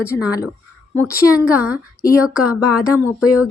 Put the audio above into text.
ప్రయోజనాలు. ముఖ్యంగా ఈ యొక్క బాదం ఉపయోగ.